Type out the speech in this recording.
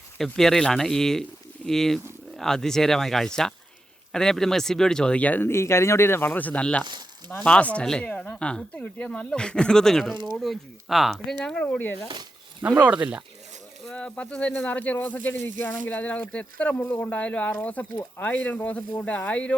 എപ്പിയറിയിലാണ് ഈ അതിശയകരമായ കാഴ്ച. അതിനെപ്പറ്റി നമുക്ക് സിബിയോട് ചോദിക്കാം. ഈ കരിഞ്ഞൊടിയുടെ വളർച്ച നല്ല ഫാസ്റ്റ് അല്ലേ? കുത്ത് കിട്ടിയാൽ നല്ല കുത്തും കിട്ടും. ഓടുകയും ചെയ്യും. പക്ഷെ ഞങ്ങൾ ഓടിയല്ല. നമ്മൾ ഓടത്തില്ല. 10 സെന്റ് നിറച്ച് റോസച്ചെടി നിൽക്കുകയാണെങ്കിൽ അതിനകത്ത് എത്ര മുള്ളു കൊണ്ടായാലും ആ റോസപ്പൂ 1000 റോസപ്പൂ കൊണ്ട് 1000.